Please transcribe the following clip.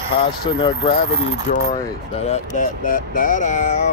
Passing a gravity joint. Da da da da da da.